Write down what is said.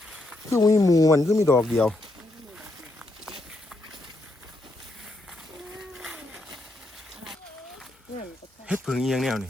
คือมีหมูมันคือมีดอกเดียว เฮ็ดเผิงเอียงแนวนี่